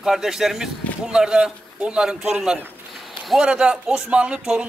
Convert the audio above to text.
Kardeşlerimiz, bunlar da onların torunları. Bu arada Osmanlı torun.